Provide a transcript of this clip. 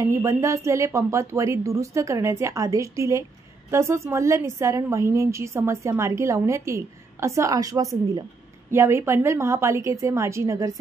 यांनी बंद असलेले पंप त्वरित दुरुस्त करण्याचे आदेश दिले. तसंच मलनिस्सारण वाहिन्यांची समस्या मार्गी लावण्यात येईल असं आश्वासन दिलं. यावेळी पनवेल महापालिकेचे माजी नगरसेवक.